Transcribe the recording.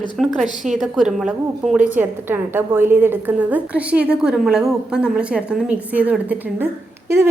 Spoon crush ചെയ്ത കുരുമുളകും ഉപ്പും കൂടി ചേർത്തിട്ടാണ് കേട്ടോ ബോയിൽ ചെയ്തെടുക്കുന്നത്. ക്രഷ് ചെയ്ത കുരുമുളകും ഉപ്പും നമ്മൾ ചേർത്തൊന്ന് മിക്സ് ചെയ്ത് കൊടുത്തിട്ടുണ്ട്. ഇത്.